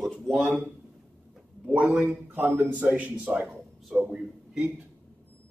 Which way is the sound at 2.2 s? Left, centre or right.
Right.